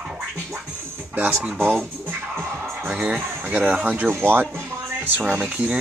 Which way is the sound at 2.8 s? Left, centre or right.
Right.